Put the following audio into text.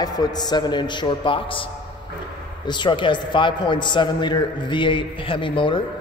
5 foot 7 inch short box. This truck has the 5.7 liter V8 Hemi motor.